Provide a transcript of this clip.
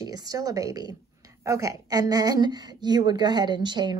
She is still a baby. Okay, and then you would go ahead and chain